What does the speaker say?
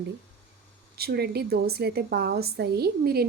చూడండి, దోశలు అయితే బాగా వస్తాయి. మీరు.